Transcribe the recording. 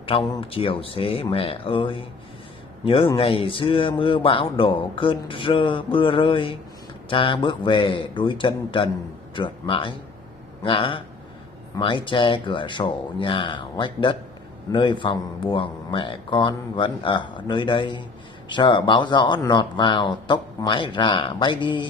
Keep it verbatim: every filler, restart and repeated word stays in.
Trong chiều xế mẹ ơi, nhớ ngày xưa mưa bão đổ cơn rơ mưa rơi, cha bước về đôi chân trần trượt mãi ngã, mái che cửa sổ nhà vách đất, nơi phòng buồng mẹ con vẫn ở nơi đây, sợ báo rõ nọt vào tốc mái rạ bay đi.